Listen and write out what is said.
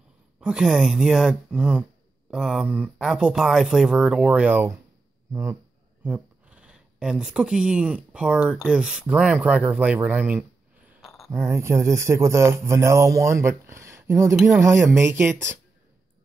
Okay, the apple pie flavored Oreo. Yep. And this cookie part is graham cracker flavored. I mean, alright, can I just stick with the vanilla one? But, you know, depending on how you make it,